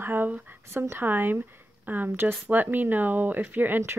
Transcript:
Have some time. Just let me know if you're interested.